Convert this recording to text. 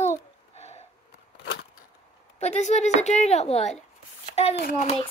But this one is a donut one. That does not make